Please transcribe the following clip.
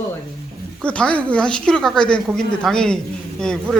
그 당연히 한 10kg 가까이 된 고기인데 당연히 예, 물에.